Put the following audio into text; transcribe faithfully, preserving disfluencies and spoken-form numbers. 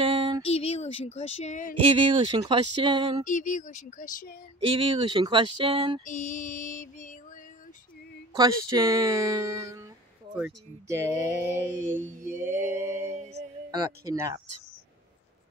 Evolution question. Evolution question. Evolution question. Evolution question. Evolution question for today is I got kidnapped.